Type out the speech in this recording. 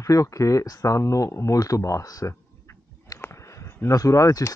Che stanno molto basse. Il naturale ci